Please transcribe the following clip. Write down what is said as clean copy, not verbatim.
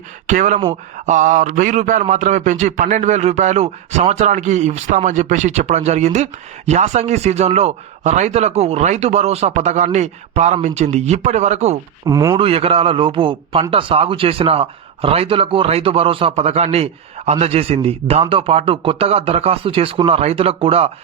కేవలము 1000 రూపాయలు మాత్రమే పెంచి 12,000 రూపాయలు సంవత్సరానికి ఇస్తామని చెప్పేసి చెప్పడం జరిగింది. యాసంగి సీజన్లో రైతులకు రైతు భరోసా పథకాన్ని ప్రారంభించింది. ఇప్పటి వరకు 3 ఎకరాల లోపు పంట సాగు చేసిన రైతులకు రైతు భరోసా పథకాన్ని అందజేసింది. దాంతోపాటు కొత్తగా దరఖాస్తు చేసుకున్న రైతులకు కూడా